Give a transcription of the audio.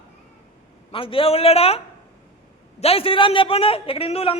మనకు దేవుడు లేడా? జై శ్రీరామ్ చెప్పండి. ఇక్కడ హిందువులు.